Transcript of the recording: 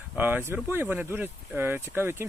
Звіробої вони дуже цікаві тим,